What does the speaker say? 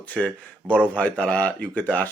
হচ্ছে বড় ভাই, তারা ইউকেতে।